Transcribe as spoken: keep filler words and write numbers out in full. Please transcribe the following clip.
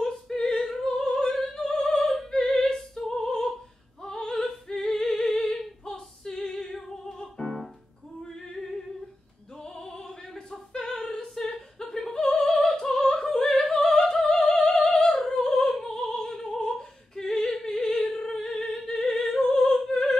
Sospiror non visto, al fin poss'io qui dove mi sofferse la prima volta qui romano che mi rende.